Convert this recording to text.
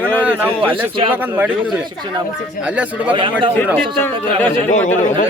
ನಾವು ಅಲ್ಲೇ ಸುಡ್ಬೇಕಂತ ಮಾಡಿದ್ವಿ, ಅಲ್ಲೇ ಸುಡ್ಬೇಕಂತ ಮಾಡಿದ್ವಿ ನಾವು.